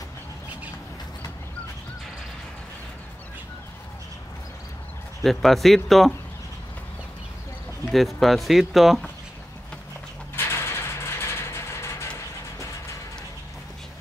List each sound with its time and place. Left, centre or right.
5.2 s speech: centre
7.9 s speech: centre
10.3 s vehicle: left